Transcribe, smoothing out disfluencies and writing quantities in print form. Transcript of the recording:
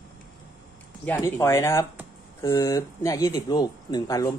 ย่านนี้พลอยนะครับ คือเนี่ย20 ลูก 1,000 รวม